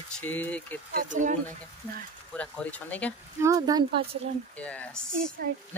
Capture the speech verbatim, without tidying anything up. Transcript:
ଅଛି କେତେ ଦୂର ନାଇଁ କେ ପୁରା କରିଛନ୍ ନାଇଁ କେ? ହଁ, ଧାନ ପାଚିଲାଣି। ୟେସ୍। ଏ ସାଇଡ।